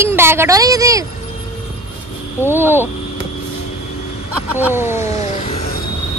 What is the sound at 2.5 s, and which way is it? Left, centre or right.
Speech, centre.